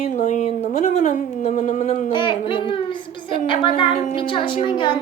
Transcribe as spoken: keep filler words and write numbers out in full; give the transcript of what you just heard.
Öğretmenimiz bize E B A'dan bir çalışma.